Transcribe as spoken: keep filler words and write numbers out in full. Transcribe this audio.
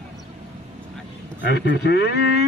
F D C.